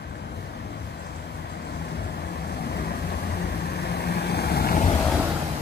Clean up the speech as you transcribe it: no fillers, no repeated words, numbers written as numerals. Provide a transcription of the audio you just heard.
(no speech)